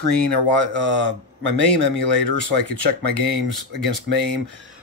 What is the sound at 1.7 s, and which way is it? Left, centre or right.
Speech, right.